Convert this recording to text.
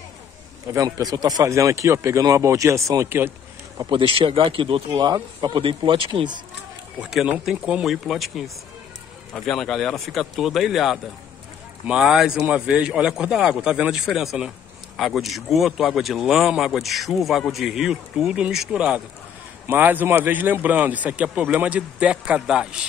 Tá vendo? O pessoal tá fazendo aqui, ó, pegando uma baldeação aqui, ó, pra poder chegar aqui do outro lado, pra poder ir pro lote 15. Porque não tem como ir pro lote 15. Tá vendo? A galera fica toda ilhada. Mais uma vez, olha a cor da água, tá vendo a diferença, né? Água de esgoto, água de lama, água de chuva, água de rio, tudo misturado. Mais uma vez lembrando, isso aqui é problema de décadas.